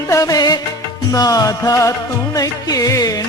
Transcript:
നാഥ തുണയ്ക്കേണമേ.